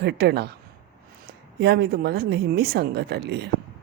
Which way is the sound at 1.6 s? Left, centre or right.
Right.